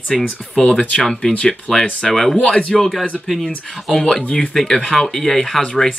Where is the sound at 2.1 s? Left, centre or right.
Centre.